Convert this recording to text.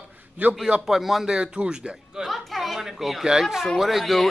You'll be up by Monday or Tuesday. Good. Okay. Okay, so what I do